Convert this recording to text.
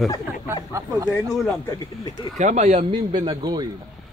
איפה זה אין אולם, תגיד לי. כמה ימים בין הגויים.